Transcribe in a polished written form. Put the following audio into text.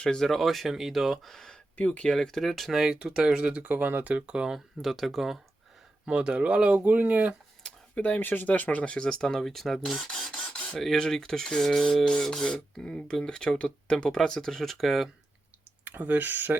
608 i do piłki elektrycznej. Tutaj już dedykowana tylko do tego modelu, ale ogólnie wydaje mi się, że też można się zastanowić nad nim. Jeżeli ktoś by chciał to tempo pracy troszeczkę wyższe.